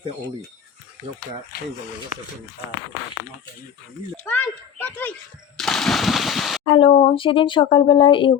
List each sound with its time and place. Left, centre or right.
1.5 s speech: left
4.2 s a child's voice: centre
5.5 s a sound: centre
6.7 s speech: left